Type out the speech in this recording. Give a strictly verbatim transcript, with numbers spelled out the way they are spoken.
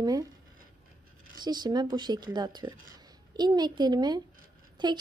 Şişime bu şekilde atıyorum. İlmeklerimi tek